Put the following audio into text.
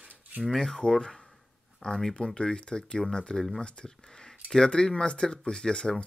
Mejor, a mi punto de vista, que una Trailmaster. Que la Trailmaster, pues ya saben.